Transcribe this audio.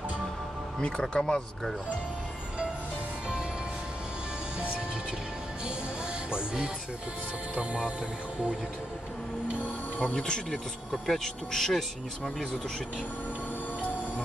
Микрокамаз сгорел. Свидетели. Полиция тут с автоматами ходит. Огнетушители-то сколько? 5 штук, 6, и не смогли затушить.